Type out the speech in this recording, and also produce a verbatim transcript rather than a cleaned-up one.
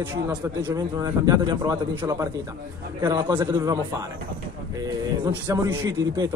Il nostro atteggiamento non è cambiato, abbiamo provato a vincere la partita, che era la cosa che dovevamo fare. E non ci siamo riusciti, ripeto.